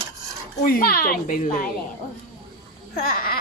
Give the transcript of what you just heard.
อุ้ยจมไปเลย ตายแล้ว